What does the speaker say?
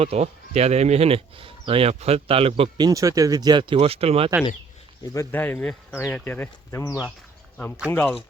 હતો ત્યારે અમે છે ને અહીંયા ફરતા લગભગ 75 વિદ્યાર્થી હોસ્ટેલમાં હતા ને, એ બધા અમે અહીંયા અત્યારે જમવા આમ કુંડાળું.